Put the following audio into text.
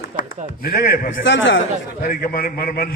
నిజంగా చెప్పండి. ఇస్తాను సార్. సరే, ఇక మన.